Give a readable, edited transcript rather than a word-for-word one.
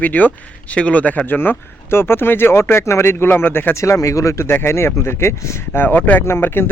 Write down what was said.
Video সেগুলো দেখার জন্য। তো প্রথমে যে অটো 1 নাম্বার ইটগুলো আমরা দেখাচ্ছিলাম এগুলো একটু দেখাইনি আপনাদেরকে। অটো 1 নাম্বার কিন্তু।